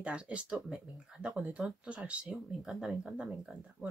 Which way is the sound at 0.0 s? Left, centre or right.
Centre.